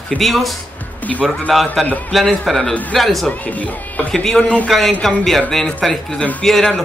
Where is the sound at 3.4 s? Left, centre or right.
Left.